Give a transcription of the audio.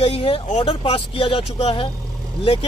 गई है, order pass किया जा चुका है, लेकिन।